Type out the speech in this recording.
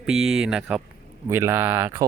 ปีนะครับ เวลาเข้า